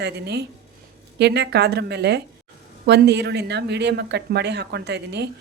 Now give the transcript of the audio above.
ಇದ್ದೀನಿ. ಎಣ್ಣೆ ಕಾದ್ರ ಮೇಲೆ ಒಂದು ಈರುಳ್ಳಿನ ಮೀಡಿಯಮಾಗಿ ಕಟ್ ಮಾಡಿ ಹಾಕ್ಕೊಳ್ತಾ ಇದ್ದೀನಿ.